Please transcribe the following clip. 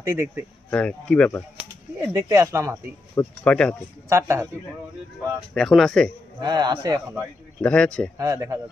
হাতি দেখতে। হ্যাঁ, কি ব্যাপার? দেখতে আসলাম হাতি। কয়টা হাতি? চারটা হাতি। এখন আছে? হ্যাঁ, আছে এখন। দেখা যাচ্ছে? হ্যাঁ, দেখা যাচ্ছে।